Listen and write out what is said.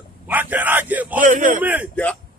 Why can't I get multiple men? Yeah.